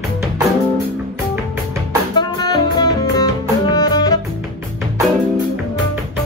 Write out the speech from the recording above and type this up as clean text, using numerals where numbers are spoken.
(no speech)